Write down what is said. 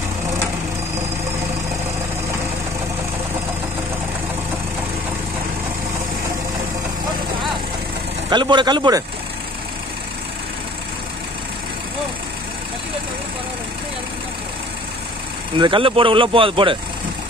கல்லு போடு, கல்லு போடு. இந்த கல்லு போடு, உள்ள போ, அது போடு.